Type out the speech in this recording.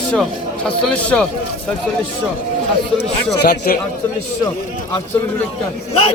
4700, 4600, 4700, 4800, 4800 টাকা।